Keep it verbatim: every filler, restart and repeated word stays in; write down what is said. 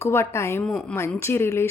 ఎక్కువ టైము మంచి రిలేషన్.